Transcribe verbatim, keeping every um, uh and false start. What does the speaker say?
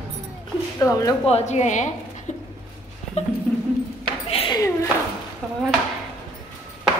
तो हम लोग पहुंच गए हैं। और।